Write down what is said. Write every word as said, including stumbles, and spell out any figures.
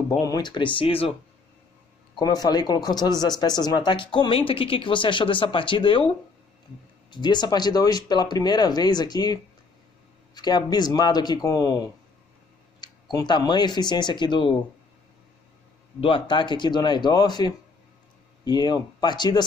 Bom, muito preciso. Como eu falei, colocou todas as peças no ataque. Comenta aqui o que que você achou dessa partida. Eu vi essa partida hoje pela primeira vez aqui. Fiquei abismado aqui com, com tamanha eficiência aqui do, do ataque aqui do Najdorf. E partidas.